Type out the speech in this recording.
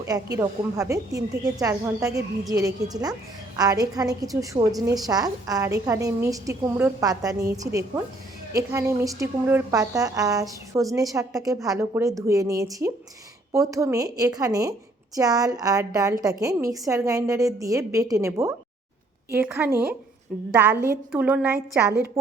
একই রকমভাবে 3 থেকে 4 ঘন্টা আগে ভিজিয়ে রেখেছিলাম। আর এখানে কিছু সজনে শাক আর এখানে মিষ্টি কুমড়োর পাতা নিয়েছি। দেখুন, এখানে মিষ্টি কুমড়োর পাতা আর সজনে শাকটাকে ভালো করে ধুয়ে নিয়েছি। প্রথমে এখানে চাল আর ডালটাকে মিক্সার গ্রাইন্ডারে দিয়ে বেটে নেব। এখানে ডালের তুলনায় চালের